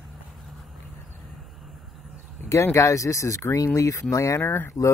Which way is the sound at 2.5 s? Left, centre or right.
Left.